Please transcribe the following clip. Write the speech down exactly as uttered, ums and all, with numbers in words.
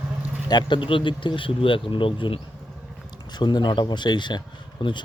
একটা দুটোর দিক থেকে শুরু এখন লোকজন সন্ধ্যে নটা সেই সন্ধ্যে।